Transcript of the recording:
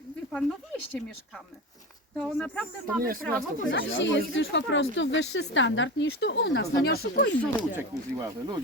Wie pan, no w mieście mieszkamy. To naprawdę mamy prawo, bo Na wsi jest już po prostu wyższy standard niż tu u nas. No nie oszukujmy się. Uciekł z Iławy. Ludzie.